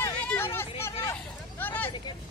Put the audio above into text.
Terus, terus, terus.